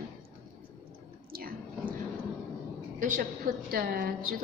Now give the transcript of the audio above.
Yeah. You should put the.